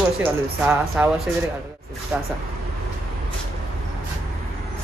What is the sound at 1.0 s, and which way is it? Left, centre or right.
Speech, centre.